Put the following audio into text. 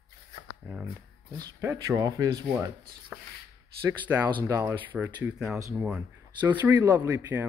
And this Petrof is what? $6,000 for a 2001. So three lovely pianos.